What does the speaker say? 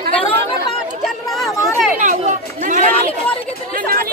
घरों में पानी चल रहा है हमारे। नाली।